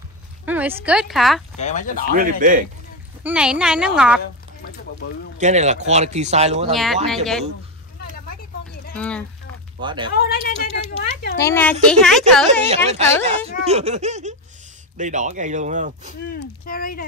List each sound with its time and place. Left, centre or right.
0.5 s a woman's voice: centre
1.6 s speech: centre
2.1 s speech: right
3.3 s a woman's voice: centre
5.4 s a woman's voice: centre
6.7 s a woman's voice: centre
8.9 s speech: centre
9.8 s a woman's voice: centre
10.1 s speech: left
11.0 s a woman's voice: centre
11.4 s a woman's voice: centre
12.4 s a woman's voice: centre
16.3 s speech: left